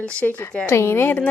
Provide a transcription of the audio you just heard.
ട്രെയിനായിരുന്നു.